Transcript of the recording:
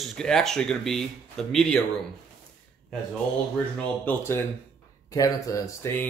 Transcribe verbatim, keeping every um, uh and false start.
This is actually gonna be the media room. It has the old original built-in cabinet, the stained.